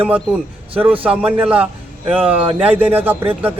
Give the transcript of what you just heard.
माध्यमातून सर्वसामान्याला न्याय देण्याचा प्रयत्न.